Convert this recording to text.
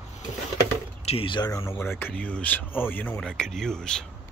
Geez, I don't know what I could use. Oh, you know what I could use?